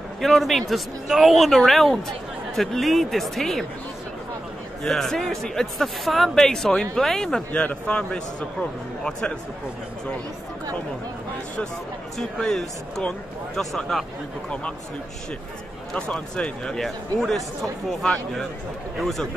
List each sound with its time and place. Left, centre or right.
0.2 s speech: centre
4.8 s a man's voice: centre
12.2 s speech: centre
15.9 s a man's voice: centre